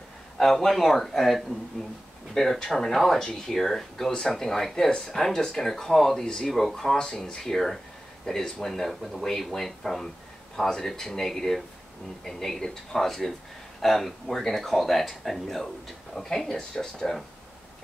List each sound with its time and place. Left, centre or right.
0.4 s speech: centre
6.2 s speech: centre
6.5 s speech: centre